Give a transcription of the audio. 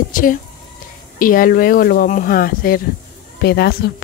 Leche y ya luego lo vamos a hacer pedazos.